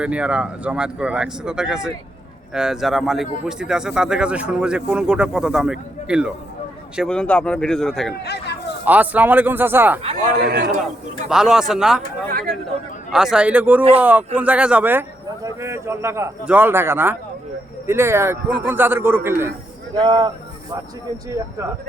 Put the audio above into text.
নিয়ে এরা জমায়েত করে রাখছে। তাদের কাছে যারা মালিক উপস্থিত আছে তাদের কাছে শুনবো যে কোন গরুটা কত দামে কিনলো। সে পর্যন্ত আপনারা ভিডিও জুড়ে থাকেন। আসসালামু আলাইকুম চাচা, ভালো আছেন না? আচ্ছা, এলে গরু কোন জায়গায় যাবে? জল ঢাকা না? দিলে কোন কোন জাতের গরু কিনলেন? বাচ্চা কিনছি একটা।